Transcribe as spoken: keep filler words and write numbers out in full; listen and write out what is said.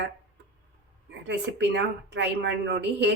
ರೆಸಿಪಿನ ಟ್ರೈ ಮಾಡಿ ನೋಡಿ. ಹೇಗೆ.